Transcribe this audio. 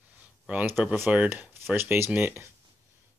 Rawlings Purple first base mitt.